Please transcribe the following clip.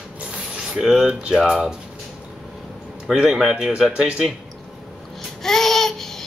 Good job. What do you think, Matthew? Is that tasty?